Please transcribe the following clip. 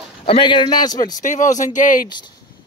I make an announcement. Steve-O's engaged.